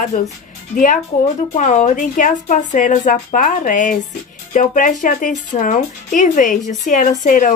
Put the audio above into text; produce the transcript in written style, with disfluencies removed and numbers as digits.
De acordo com a ordem que as parcelas aparecem. Então, preste atenção e veja se elas serão.